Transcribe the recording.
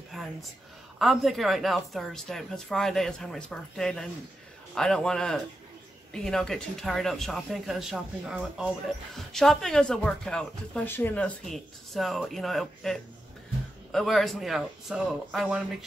Depends. I'm thinking right now Thursday, because Friday is Henry's birthday, and I don't want to, you know, get too tired out shopping, because shopping is a workout, especially in this heat. So, you know, it wears me out. So I want to make